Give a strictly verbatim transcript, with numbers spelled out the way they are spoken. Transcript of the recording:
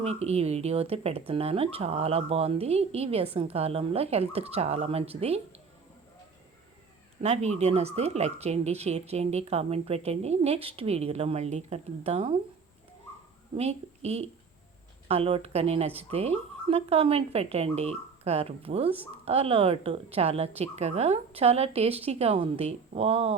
మీకు ఈ వీడియో అయితే పెడుతున్నాను. చాలా బాగుంది. ఈ వేసవి కాలంలో హెల్త్కి చాలా మంచిది. నా వీడియో నచ్చితే లైక్ చేయండి, షేర్ చేయండి, కామెంట్ పెట్టండి. నెక్స్ట్ వీడియోలో మళ్ళీ కలుద్దాం. మీకు ఈ అలోట్ కానీ నచ్చితే నాకు కామెంట్ పెట్టండి. కర్బూజ్ అలోట్ చాలా చిక్కగా చాలా టేస్టీగా ఉంది. వా.